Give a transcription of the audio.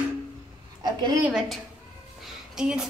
Okay, leave it. These.